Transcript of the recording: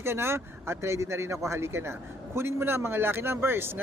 Halika na at ready na rin ako, halika na. Kunin mo na ang mga lucky numbers.